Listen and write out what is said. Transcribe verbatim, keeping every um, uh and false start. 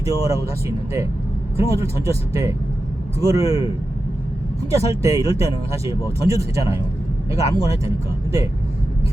아이디어라고도 할 수 있는데 그런 것들을 던졌을 때 그거를 혼자 살 때 이럴 때는 사실 뭐 던져도 되잖아요. 내가 아무거나 해도 되니까. 근데.